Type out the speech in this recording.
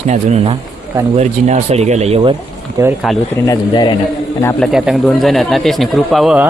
नाही अजून ना, कारण वर जिनावर सडी गेलं येवर त्यावर खाली उतरीन अजून जायला ना. आणि आपल्या त्यात दोन जण आहेत ना, तेच नाही कृपा व.